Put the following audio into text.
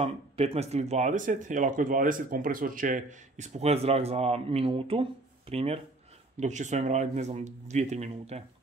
15 ili 20, jer ako je 20, kompresor će ispuhati zrak za minutu, primjer, dok će s ovim raditi, ne znam, 2-3 minute.